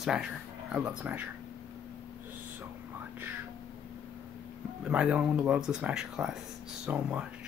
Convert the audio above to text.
Smasher. I love Smasher so much. Am I the only one who loves the Smasher class so much?